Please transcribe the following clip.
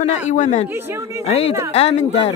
I waman. Ɛid amendar.